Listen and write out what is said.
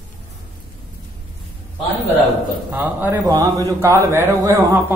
पानी भरा ऊपर। हाँ, अरे वहां पे जो काल भैरव हुए वहां।